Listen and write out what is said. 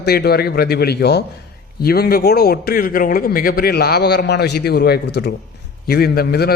வரைக்கும் பிரதிபலிக்கும். இவங்க கூட ஒற்றி இருக்கிறவங்களுக்கு மிகப்பெரிய லாபகரமான விஷயத்தை உருவாக்கி கொடுத்துட்ருக்கும். இது இந்த மிதுன.